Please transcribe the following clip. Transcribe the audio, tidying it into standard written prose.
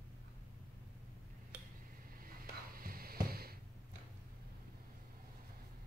(no speech)